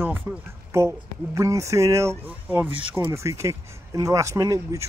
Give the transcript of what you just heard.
But winning 3-0, obviously scoring the free kick in the last minute, which